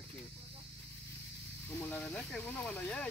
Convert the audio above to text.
Como la verdad es que uno cuando llega.